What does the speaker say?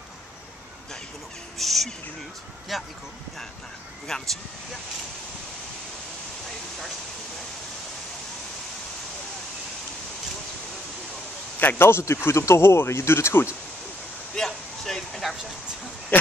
Nou, ik ben ook super benieuwd. Ja, ik ook. Ja, nou, we gaan het zien. Ja. Nou, je doet het hartstikke goed, hè? Kijk, dat is natuurlijk goed om te horen. Je doet het goed. Ja, zeker. En daarom zeg ik het.